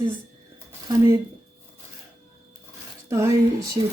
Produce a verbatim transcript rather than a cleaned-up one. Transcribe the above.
Siz hani daha iyi şey.